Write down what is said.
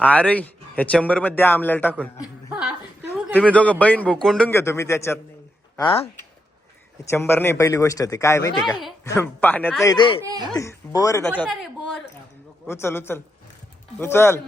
अरे, ह्या चंबर मध्ये आमल्याला टाकून तुम्ही दोघं बहीण भाऊ कोंडून घेतो मी त्याच्यात. हा, चंबर नाही, पहिली गोष्ट ते काय माहितीये का, पाण्याचं आहे ते, बोर आहे त्याच्यात. बोर. उचल उचल उचल.